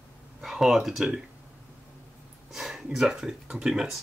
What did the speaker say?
Hard to do. Exactly, complete mess.